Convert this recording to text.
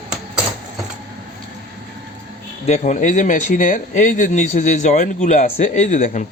দেখুন এই যে মেশিনের এই যে নিচে যে জয়েন্টগুলো আছে, এই যে দেখেন।